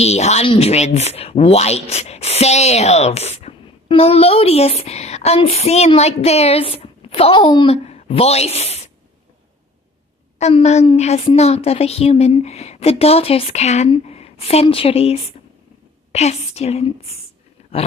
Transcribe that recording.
Hundreds white sails. Melodious, unseen like theirs, foam, voice. Among has not of a human, the daughters can, centuries, pestilence.